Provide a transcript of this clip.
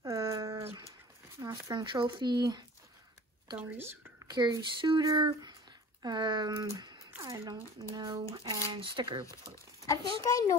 Mastering Trophy, Carrie Suter, I don't know, and sticker. I think I know.